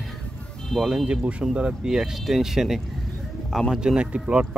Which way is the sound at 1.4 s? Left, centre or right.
Centre.